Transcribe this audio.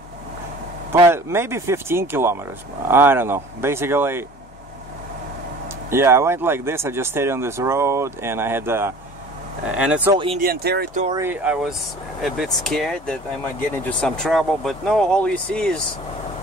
But maybe 15 kilometers. I don't know. Basically, yeah, I went like this. I just stayed on this road, and I had and it's all Indian territory. I was a bit scared that I might get into some trouble, but no, all you see is